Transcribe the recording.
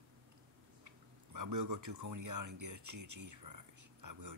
I will go to Coney Island and get cheese fries. I will.